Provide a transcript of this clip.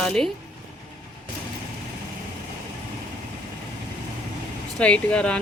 స్ట్రైట్గా.